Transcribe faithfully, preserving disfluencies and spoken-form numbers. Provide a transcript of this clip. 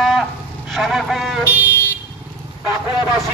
সমগ্র বাঁকুড়াবাসী।